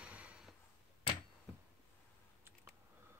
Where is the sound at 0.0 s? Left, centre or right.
Centre.